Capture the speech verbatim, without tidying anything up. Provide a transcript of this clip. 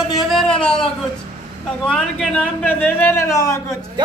दे दे रे बाबा कुछ, भगवान के नाम पे दे दे रे बाबा कुछ।